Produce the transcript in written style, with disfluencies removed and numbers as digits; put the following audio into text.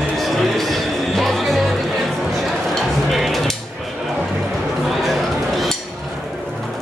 You guys are gonna have to cancel the show.